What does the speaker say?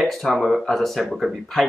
Next time, as I said, we're going to be painting.